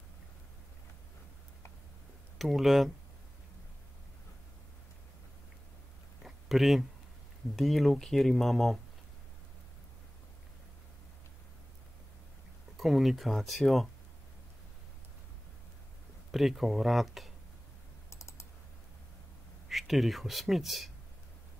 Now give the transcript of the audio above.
Tule pri delu, kjer imamo komunikacijo preko vrat štirih osmic.